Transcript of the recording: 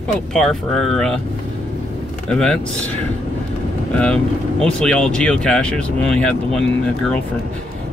About par for our events. Mostly all geocachers. We only had the one girl from